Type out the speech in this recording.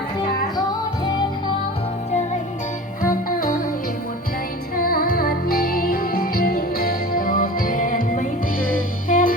ขอเททั้งใจ หากอายหมดในชาตินี้ ตอบแทนไม่ตรีแทน